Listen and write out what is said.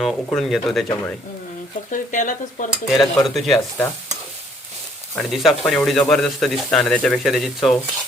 उकडून घेतो त्याच्यामुळे. फक्त ते तेलातच परत. तेलात परतूची असता आणि दिसाक पण एवढी जबरदस्त दिसता ना, त्याच्यापेक्षा त्याची चव.